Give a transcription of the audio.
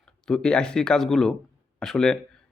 তো এই আইসিটির কাজগুলো আসলে।